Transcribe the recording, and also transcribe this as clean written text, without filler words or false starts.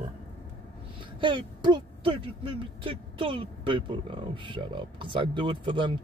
Hey, Bro Frederick made me take toilet paper. Oh, shut up, because I do it for them.